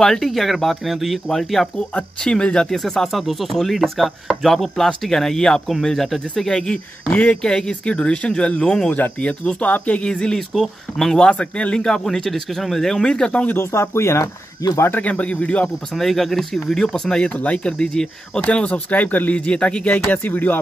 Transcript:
Quality की अगर बात करें तो ये क्वालिटी आपको अच्छी मिल जाती है। इसके साथ साथ दोस्तों सॉलिड इसका जो आपको प्लास्टिक है ना ये आपको मिल जाता है, जिससे क्या है कि ये क्या है कि इसकी ड्यूरेशन जो है लॉन्ग हो जाती है। तो दोस्तों आप क्या है कि इजीली इसको मंगवा सकते हैं, लिंक आपको नीचे डिस्क्रिप्शन में मिल जाएगा। उम्मीद करता हूँ कि दोस्तों आपको ये ना ये वाटर कैंपर की वीडियो आपको पसंद आएगी। अगर इसकी वीडियो पसंद आई है तो लाइक कर दीजिए और चैनल को सब्सक्राइब कर लीजिए, ताकि क्या है कि ऐसी वीडियो।